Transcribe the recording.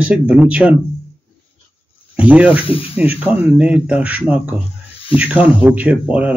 Տեսեք, բնության երաժշտությունը ինչքան ներդաշնակ է, ինչքան հոգեպարար։